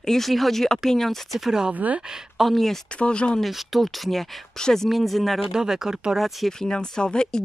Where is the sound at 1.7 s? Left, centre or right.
Right.